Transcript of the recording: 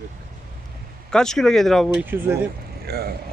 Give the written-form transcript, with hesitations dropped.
Kaç kilo gelir abi bu 200 dedi? Ya.